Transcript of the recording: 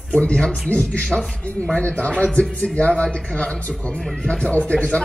Und die haben es nicht geschafft, gegen meine damals 17 Jahre alte Karre anzukommen. Und ich hatte auf der gesamten